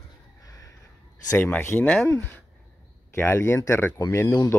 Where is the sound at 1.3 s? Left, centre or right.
Left.